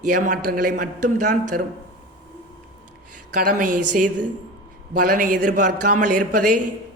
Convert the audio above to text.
ஏமாற்றங்களை மட்டும்தான் தரும். கடமையை செய்து பலனை எதிர்பார்க்காமல் இருப்பதே.